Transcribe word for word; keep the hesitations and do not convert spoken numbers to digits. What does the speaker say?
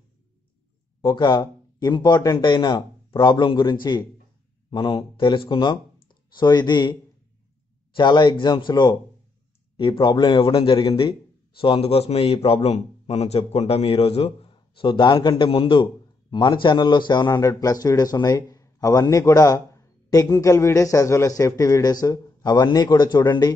ఒక ఇంపార్టెంట్ అయిన ప్రాబ్లం గురించి మనం తెలుసుకుందాం. సో ఇది చాలా ఎగ్జామ్స్లో ఈ ప్రాబ్లం ఇవ్వడం జరిగింది. సో అందుకోసమే ఈ ప్రాబ్లం మనం చెప్పుకుంటాం ఈరోజు. సో దానికంటే ముందు మన ఛానల్లో seven hundred plus videos ఉన్నాయి. అవన్నీ కూడా technical videos as well as safety videos, అవన్నీ కూడా చూడండి.